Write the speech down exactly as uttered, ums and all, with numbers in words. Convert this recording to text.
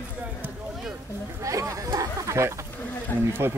Okay. And you flip